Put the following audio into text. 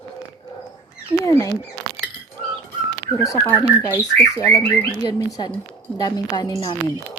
Ayan, ay. Pero sa kanin guys, kasi alam niyo yun minsan, ang daming kanin namin.